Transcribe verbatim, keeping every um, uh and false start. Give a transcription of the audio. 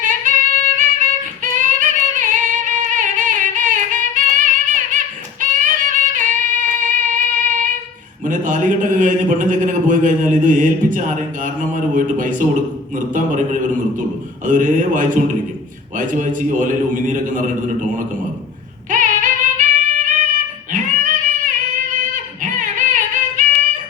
മുന്നേ താലികെട്ടൊക്കെ കഴിഞ്ഞ് പെണ്ണും ചെക്കനൊക്കെ പോയി കഴിഞ്ഞാൽ ഇത് ഏൽപ്പിച്ച ആരെയും കാരണന്മാർ പോയിട്ട് പൈസ കൊടു നിർത്താൻ പറയുമ്പോഴേ ഇവർ നിർത്തുള്ളൂ. അത് ഒരേ വായിച്ചുകൊണ്ടിരിക്കും. വായിച്ച് വായിച്ച് ഈ ഓലയിൽ ഉമിനീരൊക്കെ നിറഞ്ഞിട്ട് ടോണൊക്കെ മാറും.